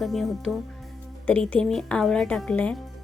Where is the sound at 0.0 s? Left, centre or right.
Centre.